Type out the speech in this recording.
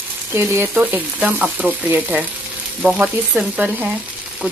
के लिए तो एकदम अप्रोप्रिएट है। बहुत ही सिंपल है।